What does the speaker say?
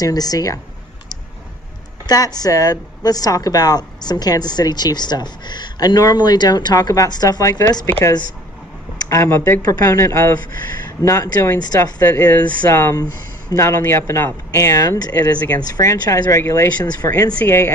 Soon to see ya. That said, let's talk about some Kansas City Chiefs stuff. I normally don't talk about stuff like this because I'm a big proponent of not doing stuff that is not on the up and up, and it is against franchise regulations for NCAA.